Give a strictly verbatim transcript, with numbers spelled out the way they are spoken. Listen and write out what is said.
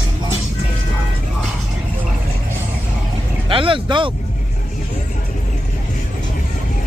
That looks dope.